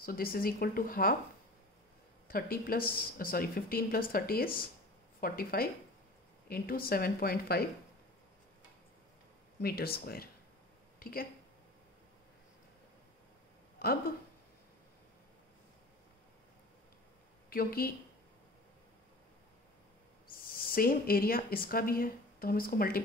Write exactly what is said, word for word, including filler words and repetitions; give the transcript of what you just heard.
So this is equal to half thirty plus sorry fifteen plus thirty is forty five into seven point five metre square. ठीक है, अब क्योंकि same area इसका भी है तो हम इसको मल्टीप्लाई।